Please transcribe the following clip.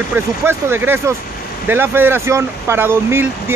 El presupuesto de egresos de la Federación para 2019.